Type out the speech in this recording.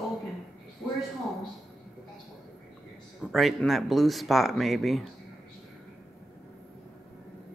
Open. Where's home? Right in that blue spot, maybe.